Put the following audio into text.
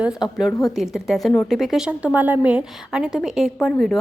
Upload होतील तर त्याचं नोटिफिकेशन तुम्हाला मिळेल आणि तुम्ही एक पण व्हिडिओ.